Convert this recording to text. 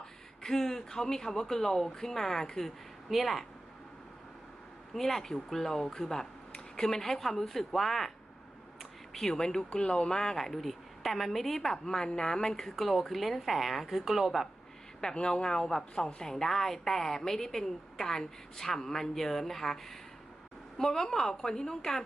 คือเขามีคำว่า glow ขึ้นมาคือนี่แหละ นี่แหละผิว glow คือแบบ คือมันให้ความรู้สึกว่า ผิวมันดู glow มากอะดูดิ แต่มันไม่ได้แบบมันนะ มันคือ glow คือเล่นแสงอะคือ glow แบบเงาเงาๆแบบส่องแสงได้ แต่ไม่ได้เป็นการฉ่ำมันเยิ้มนะคะมดว่าเหมาะคนที่ต้องการ